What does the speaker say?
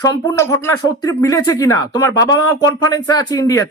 সম্পূর্ণ ঘটনা সত্যি মিলেছে কিনা, তোমার বাবা মা কনফারেন্সে আছে ইন্ডিয়া।